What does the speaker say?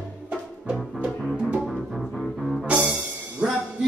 Wrap.